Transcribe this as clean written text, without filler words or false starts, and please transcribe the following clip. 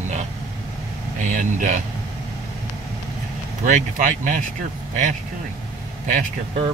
And Greg Fightmaster, Pastor, and Pastor Herb.